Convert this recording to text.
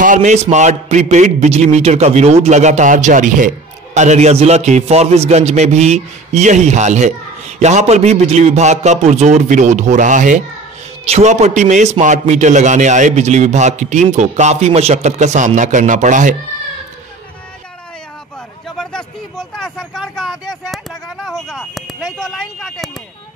बिहार में smart prepaid बिजली metre का विरोध लगातार जारी है। अररिया जिला के फॉरबिसगंज में भी यही हाल है। यहां पर भी बिजली विभाग का पुरजोर विरोध हो रहा है। छुआपट्टी में स्मार्ट मीटर लगाने आए बिजली विभाग की टीम को काफी मशक्कत का सामना करना पड़ा है। यहाँ पर जबरदस्ती बोलता है सरकार का आदेश है, लगाना होगा, नहीं तो लाइन काटेंगे।